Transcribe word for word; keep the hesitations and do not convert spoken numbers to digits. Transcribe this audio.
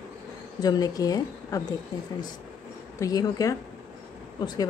जो हमने किए हैं। अब देखते हैं फ्रेंड्स, तो ये हो गया। उसके।